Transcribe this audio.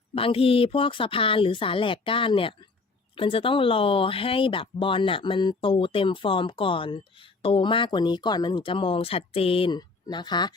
บางทีพวกสะพานหรือสาแหลกก้านเนี่ย มันจะต้องรอให้แบบบอลน่ะมันโตเต็มฟอร์มก่อน โตมากกว่านี้ก่อนมันถึงจะมองชัดเจนนะคะ